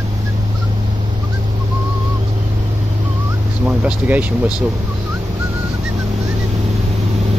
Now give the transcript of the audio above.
This is my investigation whistle.